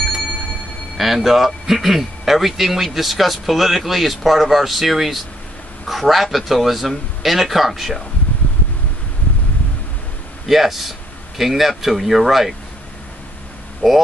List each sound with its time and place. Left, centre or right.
0.9 s speech: centre
8.3 s a sound: left
10.5 s speech: centre
13.8 s speech: centre